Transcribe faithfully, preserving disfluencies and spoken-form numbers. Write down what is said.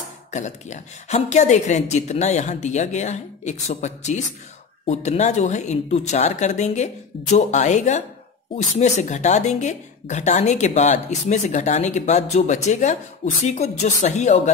गलत किया। हम क्या देख रहे हैं, जितना यहाँ दिया गया है एक सौ पच्चीस उतना जो है इंटू चार कर देंगे, जो आएगा उसमें से घटा देंगे, घटाने के बाद इसमें से घटाने के बाद जो बचेगा उसी को जो सही और गलत।